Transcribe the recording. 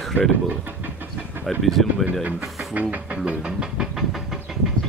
Incredible. I presume when they're in full bloom.